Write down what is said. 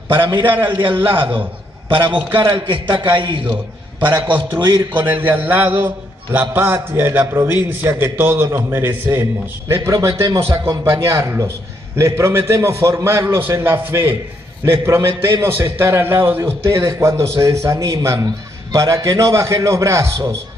Para mirar al de al lado, para buscar al que está caído, para construir con el de al lado la patria y la provincia que todos nos merecemos. Les prometemos acompañarlos, les prometemos formarlos en la fe, les prometemos estar al lado de ustedes cuando se desaniman, para que no bajen los brazos.